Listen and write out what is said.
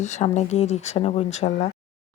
সামনে গিয়ে রিক্সা নেবো ইনশাল্লাহ।